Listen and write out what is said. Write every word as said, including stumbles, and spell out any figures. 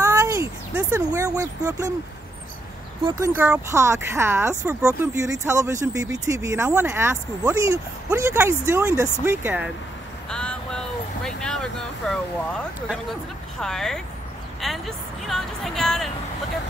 Hi, listen, we're with Brooklyn Brooklyn Girl Podcast for Brooklyn Beauty Television, B B T V, and I want to ask you, what are you what are you guys doing this weekend? Um, well, right now we're going for a walk. We're gonna go to the park and just, you know, just hang out and look at